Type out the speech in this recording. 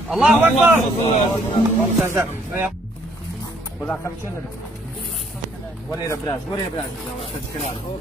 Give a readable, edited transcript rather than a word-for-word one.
الله أكبر. ولا خلي ولا براش ولا براش.